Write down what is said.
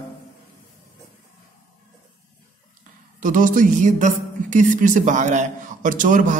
तो दोस्तों ये 10 की स्पीड से भाग रहा है और चोर भाग